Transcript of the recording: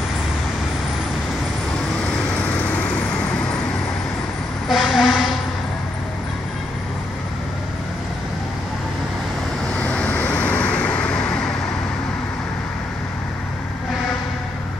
(no speech)